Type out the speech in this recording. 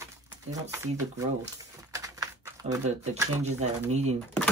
They don't see the growth or the changes that are needing.